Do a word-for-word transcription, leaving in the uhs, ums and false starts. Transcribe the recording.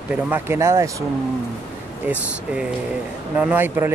Pero más que nada es un... Es, eh, no, no hay problema.